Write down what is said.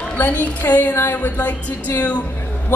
Lenny Kaye and I would like to do